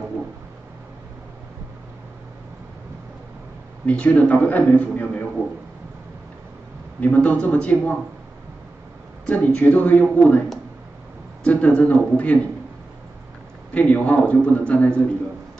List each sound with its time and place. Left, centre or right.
3.8 s a man's voice: centre
7.0 s speech: centre
9.2 s a man's voice: centre
11.4 s speech: centre
13.7 s speech: centre